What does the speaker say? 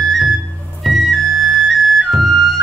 (no speech)